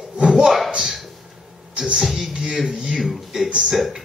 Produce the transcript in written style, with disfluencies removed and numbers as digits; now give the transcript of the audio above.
What does he give you except